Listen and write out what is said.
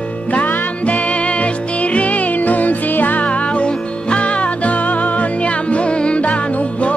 Cand'est rinuntziau a dogna mundanu.